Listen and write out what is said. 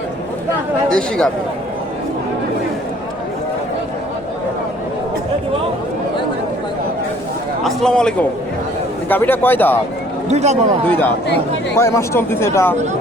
দেশি গাভী। আসসালামু আলাইকুম। গাভীটা কয় দাঁত? দুইটা বাবা। দুই দাঁত। কয় মাস চলতেছে এটা?